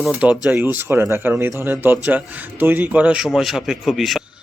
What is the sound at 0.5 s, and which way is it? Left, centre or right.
Speech, right.